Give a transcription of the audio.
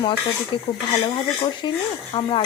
মশলাটিকে খুব ভালোভাবে কষিয়ে নিয়ে আমরা।